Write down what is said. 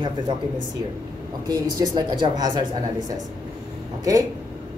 Have the documents here. Okay, it's just like a job hazards analysis. Okay?